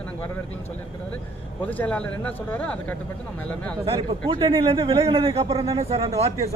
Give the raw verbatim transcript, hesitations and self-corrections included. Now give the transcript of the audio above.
நாங்கள் வரவேற்கலன்னு சொல்லியிருக்கிறாரு. பொதுச் செயலாளர் என்ன சொல்றாரோ அதை கட்டுப்பட்டு நம்ம எல்லாமே அதை சார், இப்ப கூட்டணியில இருந்து விலகினதுக்கு அப்புறம் தானே சார் அந்த வார்த்தையை.